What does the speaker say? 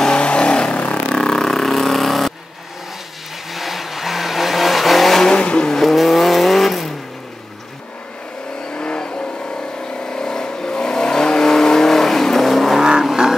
(no speech)